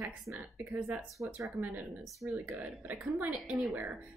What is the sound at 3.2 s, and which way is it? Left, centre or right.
Speech, centre.